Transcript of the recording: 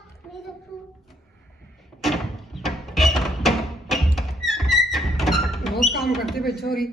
बहुत काम करती भाई छोरी।